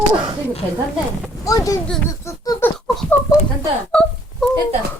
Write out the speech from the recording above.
이거 괜찮네. 괜찮다. 됐다.